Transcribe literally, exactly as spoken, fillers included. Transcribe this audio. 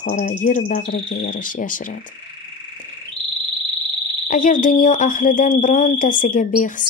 Qora yer bag'riga yashiradi. Agar dunyo ahlidan birontasiga.